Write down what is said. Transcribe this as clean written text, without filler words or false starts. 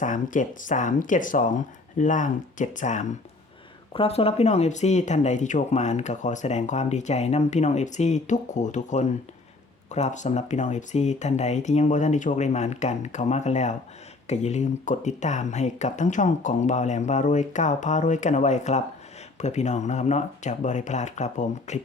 37 372 ล่าง 73 ครับสำหรับพี่น้อง FC ท่านใดที่โชคหมานก็ขอแสดงความดีใจนำพี่น้อง FC ทุกคู่ทุกคน ครับสำหรับพี่น้อง FC ท่านใดที่ยังบ่ทันได้โชคได้หมานกันเข้ามากันแล้ว ก็อย่าลืมกดติดตามให้กับทั้งช่องของบ่าวแหลมพารวยก้าวพารวยกันเอาไว้ครับ เพื่อพี่น้องนะครับเนาะจะบ่ได้พลาดครับผมคลิป